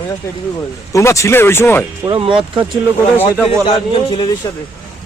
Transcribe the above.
তোমরা ছিলে ওই সময়? ওরা মদ খাচ্ছিল কোথায় সেটা বলা নিয়ে ছেলেদের সাথে।